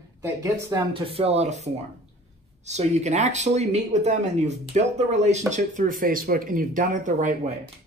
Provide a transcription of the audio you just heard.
that gets them to fill out a form. So you can actually meet with them and you've built the relationship through Facebook and you've done it the right way.